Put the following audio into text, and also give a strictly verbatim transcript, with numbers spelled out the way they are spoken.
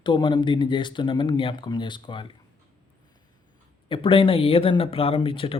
మనం దీన్ని చేస్తున్నామని జ్ఞాపకం చేసుకోవాలి. ఎప్పుడైనా ఏదన్నా ప్రారంభించేటప్పుడు.